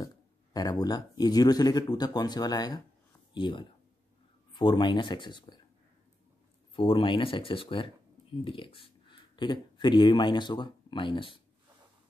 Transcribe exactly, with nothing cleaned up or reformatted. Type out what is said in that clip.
Parabola ये zero से लेकर टू तक कौन से वाला आएगा ये वाला four minus x square four minus x square d x ठीक है फिर ये भी माइनस होगा माइनस।